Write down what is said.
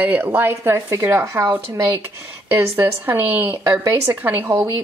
I like that I figured out how to make is this honey, or basic honey whole wheat.